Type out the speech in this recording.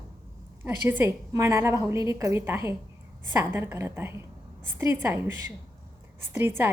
अशीच एक मनाला भावलेली कविता आहे, सादर करत आहे. स्त्रीचं आयुष्य. स्त्रीचं.